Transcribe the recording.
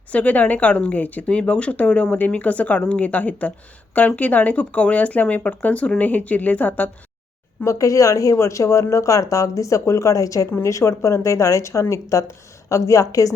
सगळे दाणे काढून घ्यायचे. तुम्ही बघू शकता व्हिडिओमध्ये मी कसं काढून घेत आहे तर, कारण की दाणे खूप कवळे असल्यामुळे पटकन सुरीने हे चिरले जातात. मक्याचे दाणे हे वरच्यावर न काढता अगदी सखोल काढायचे आहेत, म्हणजे शेवटपर्यंत हे दाणे छान निघतात, अगदी अख्खेच.